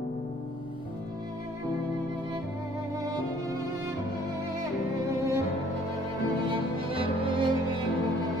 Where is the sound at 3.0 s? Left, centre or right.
Centre.